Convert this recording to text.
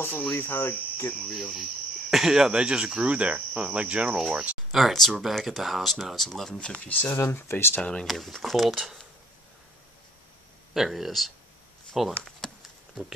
Also leave how to get rid of them. Yeah, they just grew there, huh, like genital warts. Alright, so we're back at the house now. It's 11:57. FaceTiming here with Colt. There he is. Hold on. We'll